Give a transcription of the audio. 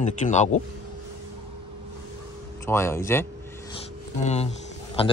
느낌 나고 좋아요. 이제 반대.